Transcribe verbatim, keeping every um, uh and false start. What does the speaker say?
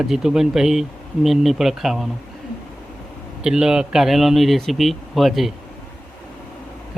જીતુભાઈને પછી મેન નહીં પડે ખાવાનું, એટલે કારેલાની રેસીપી હોજે.